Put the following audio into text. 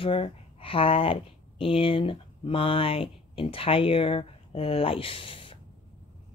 Had in my entire life.